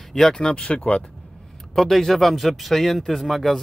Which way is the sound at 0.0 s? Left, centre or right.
Centre.